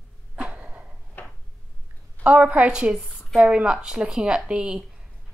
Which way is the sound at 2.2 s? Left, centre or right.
Centre.